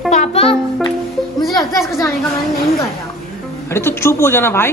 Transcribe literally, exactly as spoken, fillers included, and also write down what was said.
पापा मुझे लगता है इसको जाने का मन नहीं कर रहा। अरे तो चुप हो जाना भाई।